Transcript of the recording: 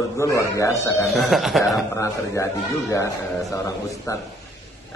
Menurut gue luar biasa karena jarang pernah terjadi juga seorang ustadz.